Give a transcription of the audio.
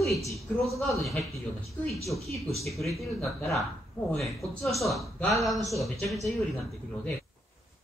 い位置、クローズガードに入っているような低い位置をキープしてくれてるんだったら、もうね、こっちの人が、ガーダーの人がめちゃめちゃ有利になってくるので。